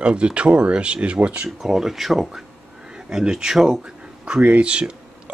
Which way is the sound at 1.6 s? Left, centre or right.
Centre.